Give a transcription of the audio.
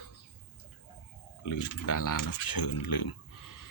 ลืมดารารับเชิญลืม